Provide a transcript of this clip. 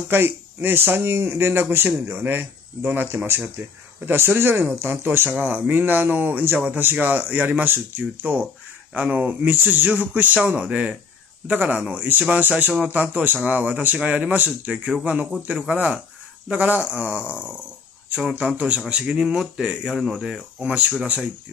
回、ね、3人連絡してるんだよね。どうなってますかって。また、それぞれの担当者がみんなじゃあ私がやりますって言うと、3つ重複しちゃうので、だから一番最初の担当者が私がやりますって記録が残ってるから、だから、その担当者が責任持ってやるのでお待ちくださいっていう。